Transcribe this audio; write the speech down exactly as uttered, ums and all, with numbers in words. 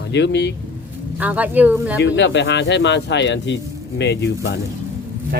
ยืมอีก เอาก็ยืมแล้ว ยืมแล้วไปหาใช้มาใช้อันที่แม่ยืมมาเนี่ย